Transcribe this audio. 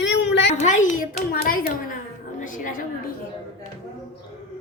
ভাই, এ তো মারাই যাবে না, আপনার শিরা সব উঠে গেছে।